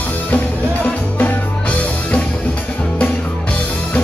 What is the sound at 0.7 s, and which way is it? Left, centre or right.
Music, left.